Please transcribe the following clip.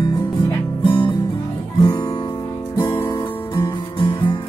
(no speech)